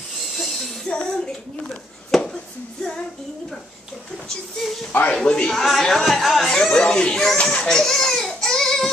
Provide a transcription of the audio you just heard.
Put some zum in your room. Say put some zum in your room. Say put your zum. All right, Libby. All right. Libby. Hey.